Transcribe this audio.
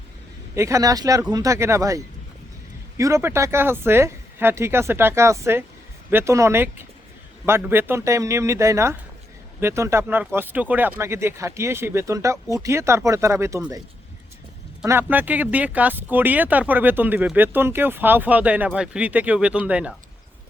এখানে আসলে আর ঘুম থাকে না ভাই। ইউরোপে টাকা আছে, হ্যাঁ ঠিক আছে, টাকা আছে, বেতন অনেক, বাট বেতনটা এমনি এমনি দেয় না। বেতনটা আপনার কষ্ট করে আপনাকে দিয়ে খাটিয়ে সেই বেতনটা উঠিয়ে তারপরে তারা বেতন দেয়। মানে আপনাকে দিয়ে কাজ করিয়ে তারপরে বেতন দিবে। বেতন কেউ ফাও ফাও দেয় না ভাই, ফ্রিতে কেউ বেতন দেয় না।